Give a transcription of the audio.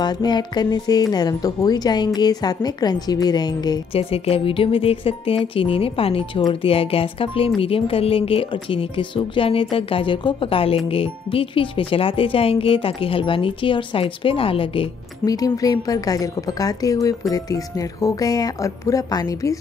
बाद में ऐड करने से नरम तो हो ही जाएंगे, साथ में क्रंची भी रहेंगे। जैसे कि आप वीडियो में देख सकते हैं, चीनी ने पानी छोड़ दिया है। गैस का फ्लेम मीडियम कर लेंगे और चीनी के सूख जाने तक गाजर को पका लेंगे। बीच बीच में चलाते जाएंगे ताकि हलवा नीचे और साइड्स पे ना लगे। मीडियम फ्लेम पर गाजर को पकाते हुए पूरे 30 मिनट हो गए हैं और पूरा पानी भी